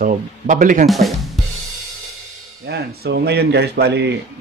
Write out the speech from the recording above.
So, babalikan ko kayo. Yan. So, ngayon guys, bali,